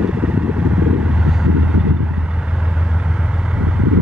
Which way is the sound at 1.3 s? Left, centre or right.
Centre.